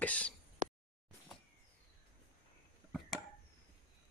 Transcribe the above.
Guys.